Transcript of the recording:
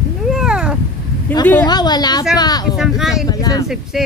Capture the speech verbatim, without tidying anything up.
Wow. Hindi. Ako nga, wala pa. Oh, isang, Isang kain, isa pa lang. isang sipsip.